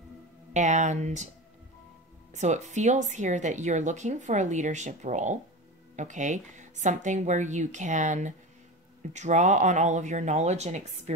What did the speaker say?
And so it feels here that you're looking for a leadership role, okay? Something where you can draw on all of your knowledge and experience.